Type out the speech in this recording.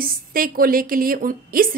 रिश्ते को लेके लिए इस।